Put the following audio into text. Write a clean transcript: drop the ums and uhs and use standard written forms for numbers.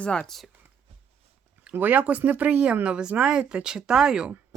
Бо якось неприємно, ви знаєте, читаю.